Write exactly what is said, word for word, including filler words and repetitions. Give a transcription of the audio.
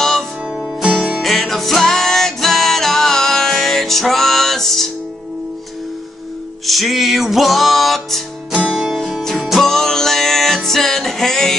And a flag that I trust. She walked through bullets and hate.